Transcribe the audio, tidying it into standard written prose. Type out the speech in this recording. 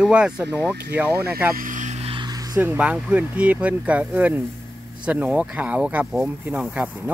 ว่าสโหนเขียวนะครับ ซึ่งบางพื้นที่เพิ่นก็เอิ้นสโหนขาวครับผมพี่น้องครับนี่เนาะ